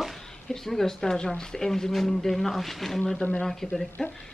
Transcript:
Hepsini göstereceğim size. Emzirme minderini açtım. Onları da merak ederekten.